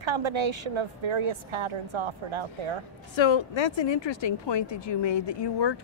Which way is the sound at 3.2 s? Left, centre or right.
Left.